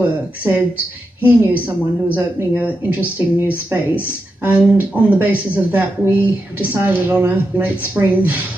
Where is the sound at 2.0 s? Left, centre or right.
Right.